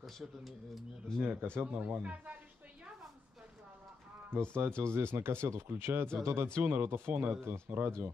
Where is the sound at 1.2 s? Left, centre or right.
Right.